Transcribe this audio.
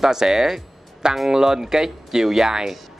Ta sẽ tăng lên cái chiều dài.